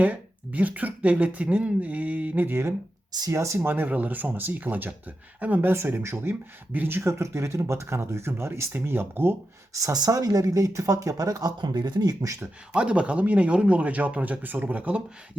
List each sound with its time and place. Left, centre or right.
0.0 s speech: right
3.1 s speech: right
3.6 s speech: right
5.7 s speech: right
9.7 s speech: right
12.0 s speech: right
12.7 s speech: centre